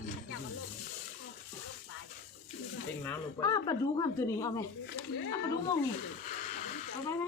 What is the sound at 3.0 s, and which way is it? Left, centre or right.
Speech, centre.